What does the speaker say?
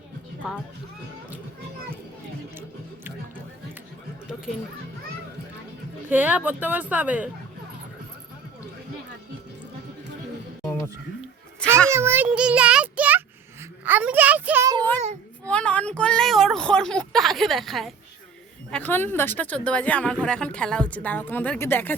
তো খেয়ে নি। খেয়ে পড়তে বসতে হবে। হ্যালো বন্ধুরা, আমি যাচ্ছি। ফোন অন করলেই ওর মুখটা আগে দেখায়। এখন 10টা 14 বাজে, আমার ঘরে এখন খেলা হচ্ছে। দাঁড়াও, তোমাদেরকে দেখা।